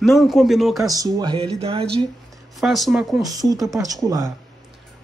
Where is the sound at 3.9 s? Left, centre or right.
Centre.